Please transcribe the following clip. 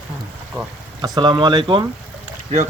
আসসালামু আলাইকুম প্রিয়।